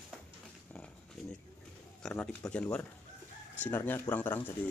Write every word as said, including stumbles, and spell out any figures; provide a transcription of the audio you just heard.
Nah, ini karena di bagian luar sinarnya kurang terang, jadi.